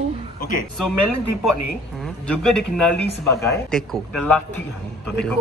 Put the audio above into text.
Okay, so melon teapot ni juga dikenali sebagai Teko. The lucky teko.